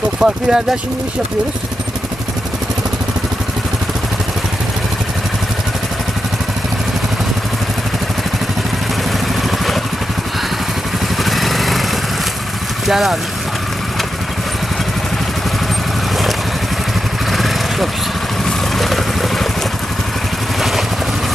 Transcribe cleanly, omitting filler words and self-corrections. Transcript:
Çok farklı yerden şimdi iş yapıyoruz. Gel abi. Çok güzel.